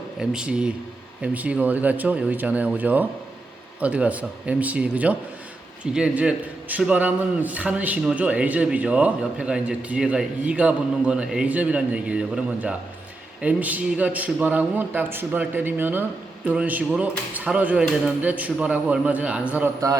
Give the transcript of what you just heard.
MCE. MCE가 어디 갔죠? 여기 있잖아요. 그죠? 어디 갔어? MCE, 그죠? 이게 이제 출발하면 사는 신호죠. A접이죠. 옆에가 이제 뒤에가 E가 붙는 거는 A접이란 얘기예요. 그러면 자, MCE가 출발하고 딱 출발을 때리면은 이런 식으로 살아줘야 되는데 출발하고 얼마 전에 안 살았다.